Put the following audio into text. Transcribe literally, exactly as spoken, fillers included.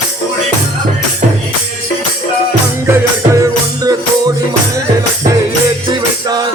மங்கையர்கள் ஒன்று கூடி மணி விளக்கை ஏற்றி வைத்தார்.